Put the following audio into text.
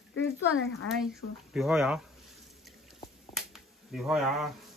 这是钻的啥呀？你说。铝蒿芽，铝蒿芽。